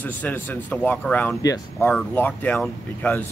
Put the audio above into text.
Citizens to walk around are locked down because